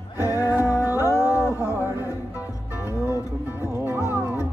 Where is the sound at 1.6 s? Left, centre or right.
Right.